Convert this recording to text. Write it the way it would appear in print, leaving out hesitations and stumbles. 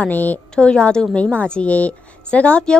နဲ့ထိုရွာသူမိန်းမကြီးရဲ့စကားပြော